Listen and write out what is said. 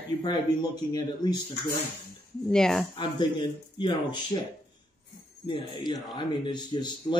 You'd probably be looking at least a grand. Yeah. I'm thinking, you know, shit. Yeah, you know, I mean, it's just.